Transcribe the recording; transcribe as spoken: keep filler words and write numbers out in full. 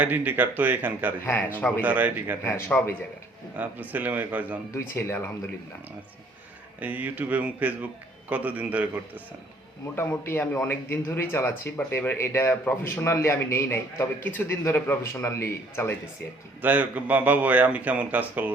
Identity card তো এখানকার? হ্যাঁ, সব এই জায়গার। Voter ID card. হ্যাঁ, সব এই জায়গার। আপনার ছেলে মেয়ে কয়জন? দুই ছেলে, আলহামদুলিল্লাহ। আচ্ছা, এই ইউটিউব এবং ফেসবুক কতদিন ধরে করতেছেন? মোটামুটি আমি অনেক দিন ধরেই চালাচ্ছি, বাট এবার এটা প্রফেশনালি আমি নেই নাই, তবে কিছুদিন ধরে প্রফেশনালি চালাইতেছি আর কি। যাই হোক, বা- বাবু ভাই, আমি কেমন কাজ করলাম?